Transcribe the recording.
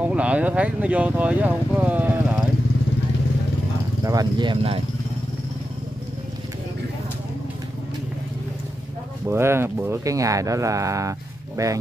Không có lợi, nó thấy nó vô thôi chứ không có lợi. Đá banh với em này. Bữa cái ngày đó là Ben.